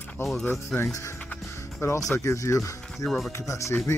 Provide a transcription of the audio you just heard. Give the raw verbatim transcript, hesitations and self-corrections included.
all of those things, but also gives you the aerobic capacity you need.